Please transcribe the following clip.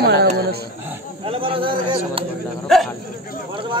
मारा बोनस।